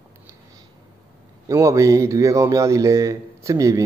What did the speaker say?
အင်းဝဘုရင်၏သူရဲကောင်းများသည်လည်း စစ်မြေပြင်